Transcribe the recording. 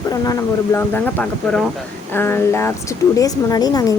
போகிறோம்னா நம்ம ஒரு பிளாக் தாங்க பார்க்க போகிறோம். லாஸ்ட் 2 டேஸ் முன்னாடி நாங்கள்.